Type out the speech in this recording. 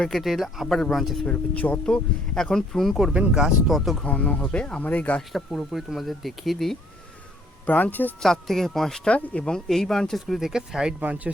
কেটে এলে আবার ব্রাঞ্চেস বেরোবে। যত এখন প্রুন করবেন গাছ তত ঘন হবে। আমার এই গাছটা পুরোপুরি তোমাদের দেখিয়ে দিই। ব্রাঞ্চেস 4 থেকে 5টা এবং এই ব্রাঞ্চেসগুলি থেকে সাইড ব্রাঞ্চেস।